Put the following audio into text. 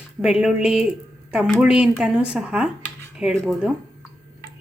ಬೆಳ್ಳುಳ್ಳಿ ತಂಬುಳಿ ಅಂತಲೂ ಸಹ ಹೇಳ್ಬೋದು.